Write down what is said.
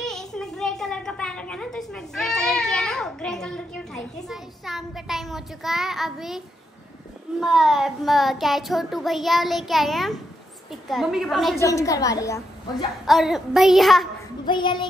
इसने grey colour का पहन रखा है ना, तो इसमें ग्रे कलर की है ना, ग्रे कलर की उठाई थी। शाम का टाइम हो चुका है। अभी क्या है, छोटू भैया लेके आए हैं स्पीकर, हमने चेंज करवा लिया और भैया।